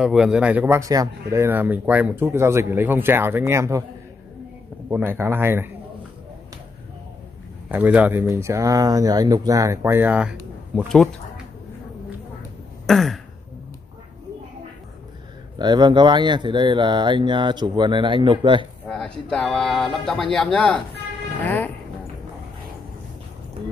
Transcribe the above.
Vườn dưới này cho các bác xem. Thì đây là mình quay một chút cái giao dịch để lấy phong trào cho anh em thôi. Con này khá là hay này. Đấy, bây giờ thì mình sẽ nhờ anh Nục ra để quay một chút. Đấy, vâng các bác nhé, thì đây là anh chủ vườn này là anh Nục đây. Xin chào 500 anh em nhá. Đấy.